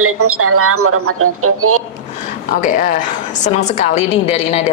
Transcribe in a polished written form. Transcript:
Waalaikumsalam warahmatullahi wabarakatuh. Oke, senang sekali nih Darina.